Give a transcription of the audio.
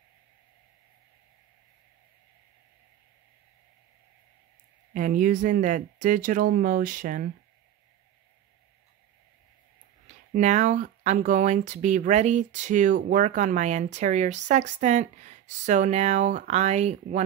And using that digital motion. Now I'm going to be ready to work on my anterior sextant. So now I want